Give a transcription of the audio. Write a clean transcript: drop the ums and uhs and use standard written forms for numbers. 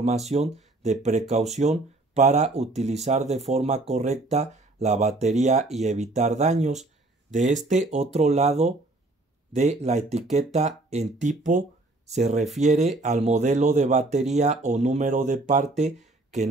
Información de precaución para utilizar de forma correcta la batería y evitar daños. De este otro lado de la etiqueta en tipo se refiere al modelo de batería o número de parte que